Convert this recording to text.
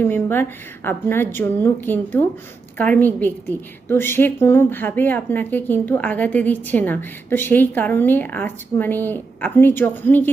Member আপনার জন্য কিন্তু কার্মিক ব্যক্তি, তো সে কোনোভাবে আপনাকে কিন্তু আগাতে দিচ্ছে না। তো সেই কারণে আজ মানে আপনি যখনই